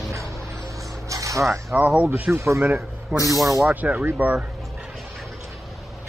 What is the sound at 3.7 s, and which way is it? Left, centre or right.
Speech, right.